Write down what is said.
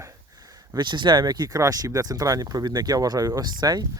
Вичисляємо, який кращий буде центральний провідник. Я вважаю, ось цей.